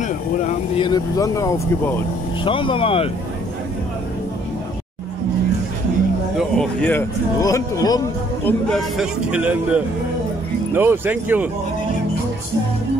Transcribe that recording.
Oder haben die hier eine besondere aufgebaut? Schauen wir mal. So, auch hier rundrum um das Festgelände. No, thank you.